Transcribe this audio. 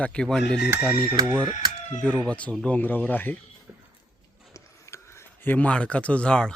टाकी बांधलेली इथं आणि इकडं वर बिरोबाचं डोंगरावर आहे. हे माडकाचं झाड.